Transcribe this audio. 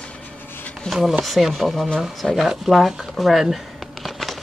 There's a little samples on there. So I got black, red,